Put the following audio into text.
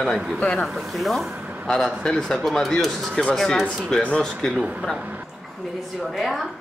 Έναν κιλό. Το έναν το κιλό. Άρα θέλεις ακόμα δύο συσκευασίες του ενός κιλού. Μπράβο. Μυρίζει ωραία.